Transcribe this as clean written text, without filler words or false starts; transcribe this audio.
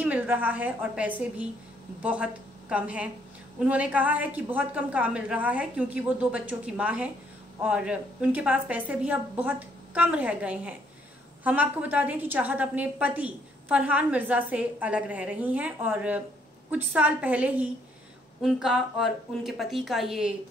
मिल रहा है और पैसे भी बहुत कम हैं। उन्होंने कहा है कि बहुत कम काम मिल रहा है क्योंकि वो दो बच्चों की मां हैं और उनके पास पैसे भी अब बहुत कम रह गए हैं। हम आपको बता दें कि चाहत अपने पति फरहान मिर्जा से अलग रह रही हैं और कुछ साल पहले ही उनका और उनके पति का ये।